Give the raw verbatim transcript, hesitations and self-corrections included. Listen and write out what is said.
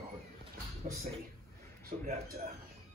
Let's see. So we got uh,